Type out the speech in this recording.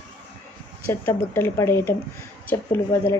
చెత్త బుట్టలు పడేయటం, చెప్పులు వదలటం.